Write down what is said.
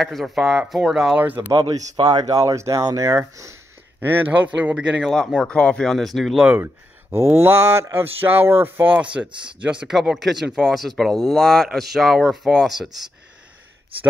Crackers are $4. The Bubly's $5 down there. And hopefully we'll be getting a lot more coffee on this new load. A lot of shower faucets. Just a couple of kitchen faucets, but a lot of shower faucets.